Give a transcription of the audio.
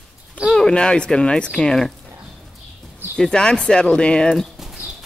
Oh, now he's got a nice canter. Says, I'm settled in.